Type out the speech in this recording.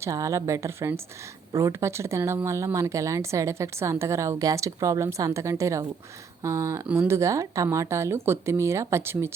చాలా better friends. రోటి పచ్చడి తినడం వల్ల మనకి ఎలాంటి సైడ్ ఎఫెక్ట్స్ అంతగా రావు, గ్యాస్ట్రిక్ ప్రాబ్లమ్స్ అంతకంటే రావు. ముందుగా టమాటాలు, కొత్తిమీర, పచ్చిమిర్చి.